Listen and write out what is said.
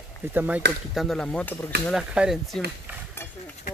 Ahí está Michael quitando la moto porque si no le va a caer encima.